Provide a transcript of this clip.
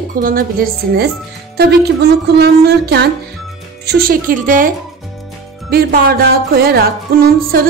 Kullanabilirsiniz. Tabii ki bunu kullanırken şu şekilde bir bardağa koyarak bunun sarı